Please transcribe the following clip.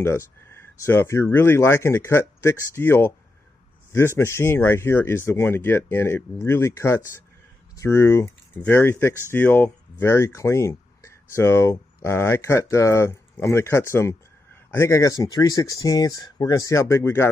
Does. So if you're really liking to cut thick steel, this machine right here is the one to get, and it really cuts through very thick steel, very clean. So I'm going to cut some, I think I got some 3/16. We're going to see how big we got.